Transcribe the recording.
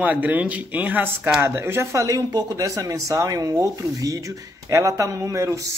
Uma Grande Enrascada. Eu já falei um pouco dessa mensal em um outro vídeo. Ela está no número